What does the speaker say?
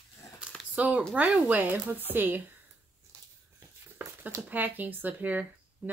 So right away, let's see. Got the packing slip here.